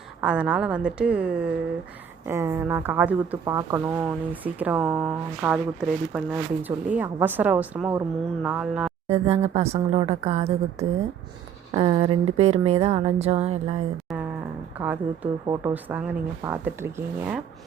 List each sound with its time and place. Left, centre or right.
0.2 s a woman's voice: centre
9.0 s speech: right
14.8 s speech: centre